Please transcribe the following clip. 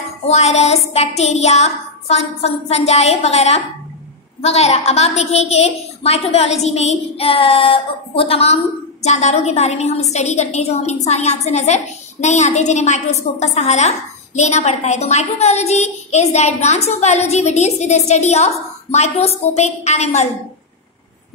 Virus, bacteria, fungi वगैरह वगैरह। अब आप देखें कि माइक्रोबायोलॉजी में वो तमाम जानदारों के बारे में हम स्टडी करते हैं जो हम इंसानी आँख से नज़र नहीं आते, जिन्हें माइक्रोस्कोप का सहारा लेना पड़ता है। तो microbiology is that branch of biology which deals with the study of microscopic animal.